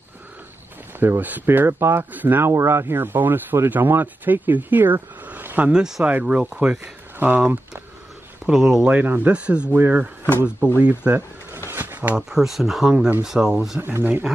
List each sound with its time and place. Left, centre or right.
0.9 s speech: right
5.2 s a sound: right
5.7 s speech: centre
8.5 s speech: centre
8.8 s speech: right
9.8 s speech: right
11.7 s a sound: right
12.2 s speech: centre
13.7 s speech: right